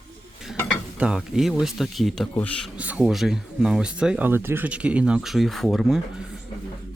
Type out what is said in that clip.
Так, і ось такий також схожий на ось цей, але трішечки інакшої форми.